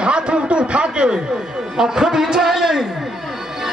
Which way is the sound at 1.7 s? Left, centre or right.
Centre.